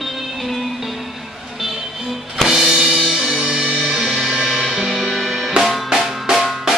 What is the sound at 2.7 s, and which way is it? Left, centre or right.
Music, right.